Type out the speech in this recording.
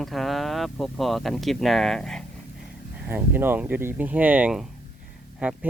ครับ พบพ้อกันคลิปหน้า ให้พี่น้องอยู่ดีมีแฮง ฮักแพ